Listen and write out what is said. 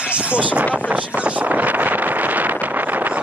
Of course,